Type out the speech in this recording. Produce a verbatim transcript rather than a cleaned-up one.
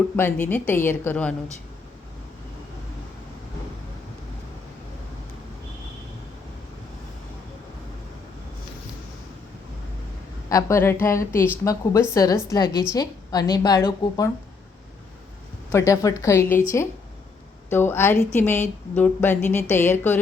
બાંધીને તૈયાર કરવાનો છે. આ પરાઠા ટેસ્ટમાં ખૂબ જ સરસ લાગે છે અને બાળકો પણ ફટાફટ ખાઈ લે છે. તો આ રીતે મેં લોટ બાંધીને તૈયાર કર્યો.